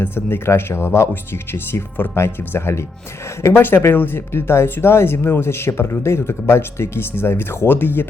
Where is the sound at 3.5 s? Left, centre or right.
Left.